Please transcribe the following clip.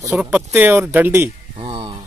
सिर्फ पत्ते और डंडी। हाँ।